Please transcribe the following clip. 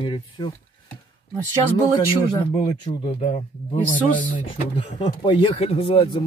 Все. Но сейчас было чудо. Было чудо, да. Было Иисус. Реальное чудо. Поехали, называется.